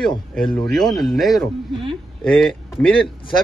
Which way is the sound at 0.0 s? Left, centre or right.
Centre.